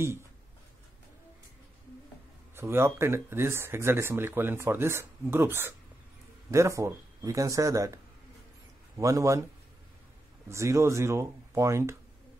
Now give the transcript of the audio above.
So we obtained this hexadecimal equivalent for these groups. Therefore, we can say that 1100.